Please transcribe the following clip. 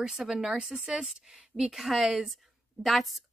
Of a narcissist, because that's